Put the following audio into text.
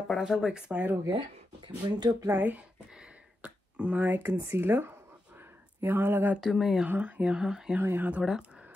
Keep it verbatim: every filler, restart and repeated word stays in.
पड़ा था, वो एक्सपायर हो गया है। Going to apply my concealer. यहाँ लगाती हूँ मैं, यहाँ, यहाँ, यहाँ, यहाँ थोड़ा।